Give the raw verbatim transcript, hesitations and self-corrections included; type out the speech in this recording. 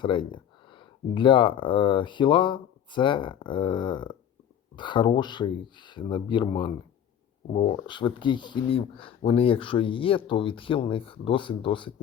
Середня. Для е, хіла це е, хороший набір мани. Бо швидких хілів, вони якщо і є, то відхил в них досить-досить.